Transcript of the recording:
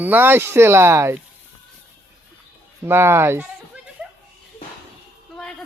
Nice সেলাই, nice. তোমার।